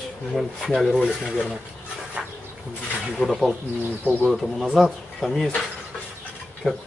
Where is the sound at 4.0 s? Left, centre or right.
Right.